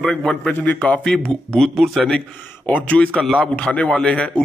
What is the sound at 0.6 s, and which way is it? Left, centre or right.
Speech, left.